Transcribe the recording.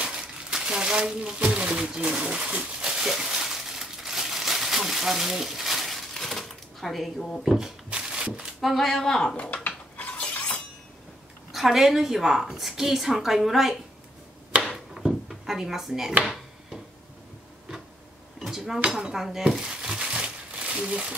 じゃがいもと人参を切って簡単にカレー曜日。我が家はカレーの日は月3回ぐらいありますね。一番簡単でいいです。